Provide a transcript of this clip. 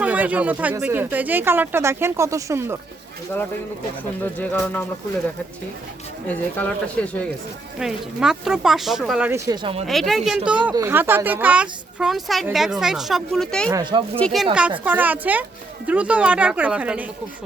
সময়ের জন্য থাকবে কিন্তু। এই যে এই কালারটা দেখেন কত সুন্দর। এই কালারটা কিন্তু খুব সুন্দর, যে কারণে আমরা খুলে দেখাচ্ছি। এই যে কালারটা শেষ হয়ে গেছে। এই যে মাত্র 500। সব কালারই শেষ আমাদের। এটাই কিন্তু হাতাতে কাজ, front side back side সবগুলোতেই চিকেন কাজ করা আছে। দ্রুত অর্ডার করে ফেলেন।